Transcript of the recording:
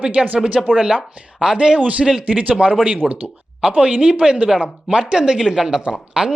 പ്പിക്കാൻ ശ്രമിച്ചപ്പോഴെല്ലാം അതേ ഉശിരിൽ തിരിച്ച് മറുപടിയും കൊടുത്തു. അപ്പോൾ ഇനിയിപ്പോൾ എന്ത് വേണം? മറ്റെന്തെങ്കിലും കണ്ടെത്തണം.